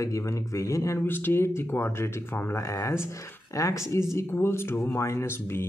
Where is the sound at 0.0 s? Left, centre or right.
Left.